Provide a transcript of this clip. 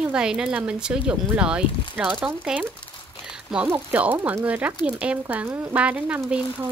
Như vậy nên là mình sử dụng lợi đỡ tốn kém. Mỗi một chỗ mọi người rắc giùm em khoảng 3 đến 5 viên thôi.